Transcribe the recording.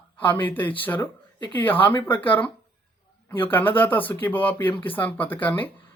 హామీ అయితే ఇచ్చారు. ఇక ఈ హామీ ప్రకారం ఈ యొక్క అన్నదాత సుఖీభవ పిఎం కిసాన్ పథకాన్ని